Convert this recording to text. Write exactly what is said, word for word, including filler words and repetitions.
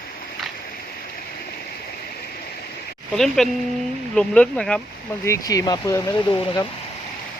ตรงนี้เป็น หลุมลึกนะครับ บางทีขี่มาเพลินไม่ได้ดูนะครับ